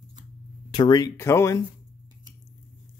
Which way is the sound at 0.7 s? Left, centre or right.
Centre.